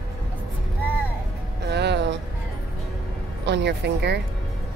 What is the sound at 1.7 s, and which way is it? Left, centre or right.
Music, right.